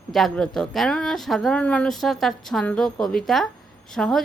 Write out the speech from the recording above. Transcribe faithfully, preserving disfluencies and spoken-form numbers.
জাগ্রত, কেননা সাধারণ মানুষরা তার ছন্দ, কবিতা সহজ।